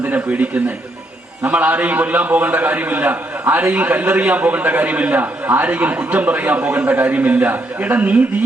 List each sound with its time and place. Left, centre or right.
0.0 s a man's voice: right